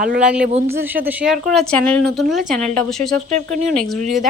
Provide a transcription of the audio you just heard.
ভালো লাগলে বন্ধুদের সাথে শেয়ার করো, আর চ্যানেল নতুন হলে চ্যানেলটা অবশ্যই সাবস্ক্রাইব করে নিও। Next video.